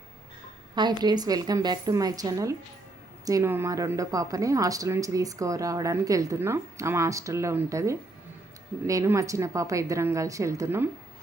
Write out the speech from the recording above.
Hi friends, welcome back to my channel. నేను మా రెండో పాపని హాస్టల్ నుంచి తీసుకురావడానికి వెళ్తున్నా. ఆమె హాస్టల్లో ఉంటుంది. నేను మా చిన్న పాప ఇద్దరం కలిసి వెళ్తున్నాం.